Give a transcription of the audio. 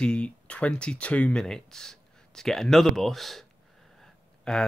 22 minutes to get another bus.